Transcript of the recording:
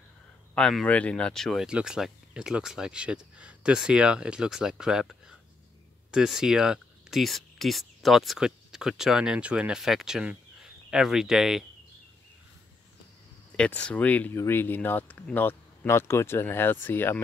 I'm really not sure. It looks like shit. This here, it looks like crap. This here, these dots could turn into an infection every day. It's really, really not good and healthy.